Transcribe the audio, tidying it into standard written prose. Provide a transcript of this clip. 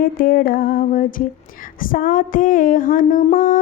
તેડાવજે. સાથે હનુમાન.